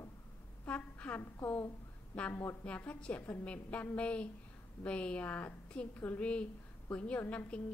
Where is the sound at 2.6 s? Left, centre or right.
Left.